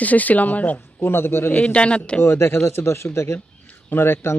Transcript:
হয়েছিল আমার। কোন হাতে প্যারালাইসিস? এই ডান হাতে। ও দেখা যাচ্ছে দর্শক দেখেন, ওনার একটা।